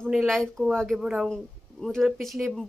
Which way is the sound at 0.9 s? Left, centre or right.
Centre.